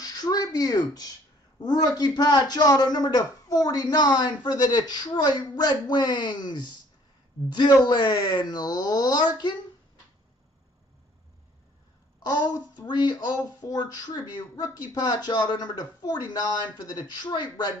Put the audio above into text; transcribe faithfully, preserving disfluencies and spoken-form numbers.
Tribute. Rookie patch auto number to forty-nine for the Detroit Red Wings, Dylan Larkin. oh three oh four Tribute rookie patch auto number to forty-nine for the Detroit Red